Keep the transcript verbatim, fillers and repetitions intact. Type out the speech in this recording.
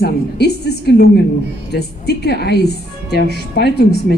Ist es gelungen, das dicke Eis der Spaltungsmechanismen